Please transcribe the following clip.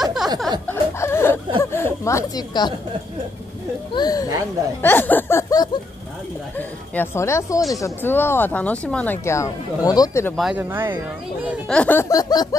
マジか。なんだよ。なんだよ。いや、そりゃそうでしょ。2 hour 楽しまなきゃ戻ってる場合じゃないよ。